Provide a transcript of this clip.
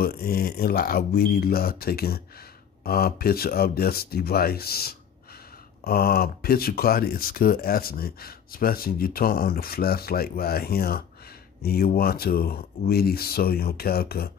And like, I really love taking a picture of this device. Picture quality is good, excellent, especially you turn on the flashlight right here and you want to really show your character.